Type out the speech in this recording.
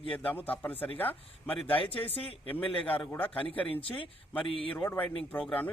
చేద్దాము తప్పనిసరిగా. మరి దయచేసి ఎమ్మెల్యే గారు కూడా కనికరించి మరి ఈ road widening programme.